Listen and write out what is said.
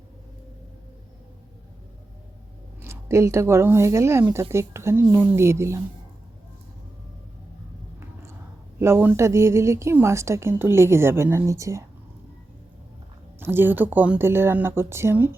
তেলটা গরম হয়ে গেলে আমি তাতে একটুখানি নুন দিয়ে দিলাম। লবণটা দিয়ে দিলে কি মাছটা কিন্তু লেগে যাবে না নিচে, যেহেতু কম তেলে রান্না করছি আমি।